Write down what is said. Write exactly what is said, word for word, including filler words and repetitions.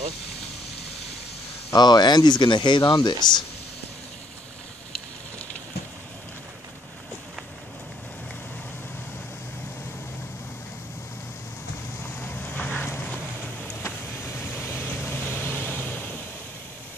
Oh, Andy's gonna hate on this.